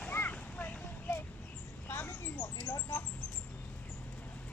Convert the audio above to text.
ป้าไม่มีหมวกในรถเนาะ